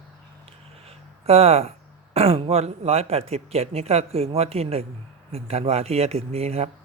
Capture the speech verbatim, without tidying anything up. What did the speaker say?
ก็ งวดร้อยแปดสิบเจ็ดนี่ก็คืองวดที่หนึ่ง หนึ่งธันวาที่จะถึงนี้นะครับ